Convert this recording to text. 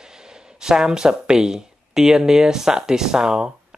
32 ទានាសតិសោ។